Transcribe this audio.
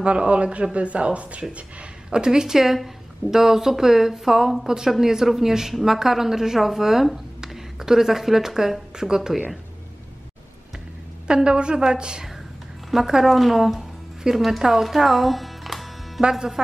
Olek, żeby zaostrzyć. Oczywiście do zupy pho potrzebny jest również makaron ryżowy, który za chwileczkę przygotuję. Będę używać makaronu firmy Tao Tao. Bardzo